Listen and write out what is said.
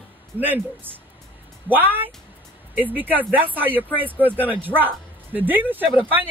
lenders. Why? It's because that's how your credit score is going to drop. The dealership or the finance